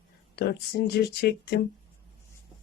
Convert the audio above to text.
4 zincir çektim.